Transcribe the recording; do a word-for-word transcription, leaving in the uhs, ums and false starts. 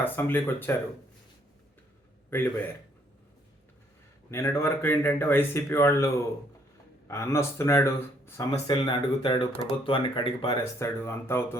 అసెంబ్లీకి వచ్చారు, వెళ్ళిపోయారు. నిన్నటి వరకు ఏంటంటే వైసీపీ వాళ్ళు అన్న వస్తున్నాడు, సమస్యలను అడుగుతాడు, ప్రభుత్వాన్ని కడిగి పారేస్తాడు, అంత అవుతుంది.